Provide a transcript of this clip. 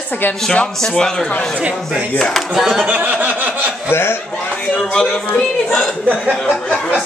Again, Sean's sweater. Yeah. That or whatever.